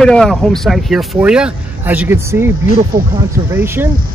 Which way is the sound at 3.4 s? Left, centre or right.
Centre.